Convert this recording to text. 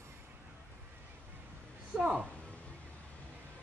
So.